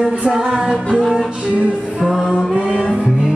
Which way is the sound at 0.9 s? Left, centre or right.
Centre.